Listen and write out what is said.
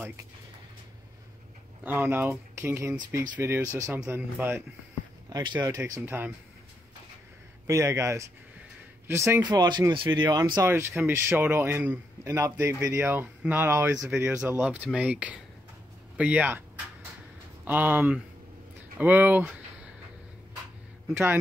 Like, I don't know, KingKane Speaks videos or something, but actually that would take some time. But yeah, guys, just thank you for watching this video. I'm sorry it's gonna be shorter and an update video. Not always the videos I love to make. But yeah. I'm trying.